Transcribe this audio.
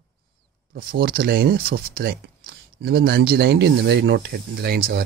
அப்புறம் fourth line, fifth line, இந்த மாதிரி இந்த அஞ்சு லைன்லையும் இந்த மாதிரி நோட் ஹெட் இந்த லைன்ஸை.